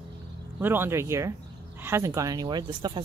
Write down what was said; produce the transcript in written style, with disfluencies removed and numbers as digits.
A little under a year. Hasn't gone anywhere. The stuff has